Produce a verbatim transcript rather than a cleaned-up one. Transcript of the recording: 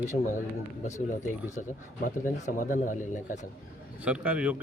बसवलं होतं एक दिवसाचं, मात्र त्यांचं समाधान झालेलं नाही. काय सांग? सरकार योग्य.